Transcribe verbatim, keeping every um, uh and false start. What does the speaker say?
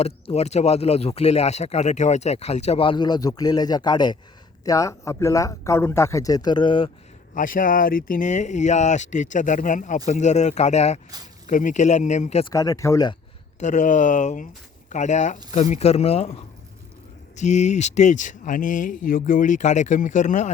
वरच्या बाजूला झुकलेल्या अशा काड्या ठेवायच्या आहे. खालच्या बाजूला झुकलेल्या ज्या काड्या आहे त्या आपल्याला काढून टाकायच्या आहे. तर अशा रीतीने या स्टेजच्या दरम्यान आपण जर काड्या कमी केल्या, नेमक्याच काड्या ठेवल्या तर काड्या कमी करणं ची स्टेज आणि योग्य वेळी काड्या कमी करणं.